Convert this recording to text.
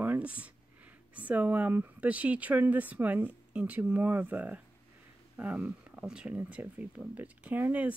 So, but she turned this one into more of a alternative reborn. But Karen is